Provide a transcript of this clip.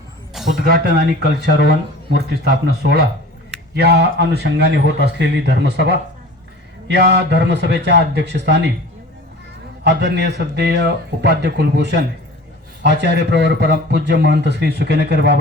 उद्घाटन आणि कलशारोहण मूर्ती स्थापना सोहळा या अनुषंगाने होत असलेली धर्मसभा, या धर्मसभेच्या अध्यक्षस्थानी आदरणीय श्रद्धेय उपाध्य कुलभूषण आचार्य प्रवर परमपूज्य महंत श्री सुकेणेकर बाबा.